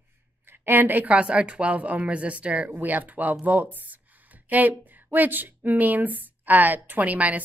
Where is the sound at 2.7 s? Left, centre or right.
Right.